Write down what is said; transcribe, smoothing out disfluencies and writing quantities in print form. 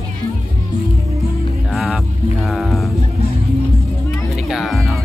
ຈາກອາເມລິກາເນາະ.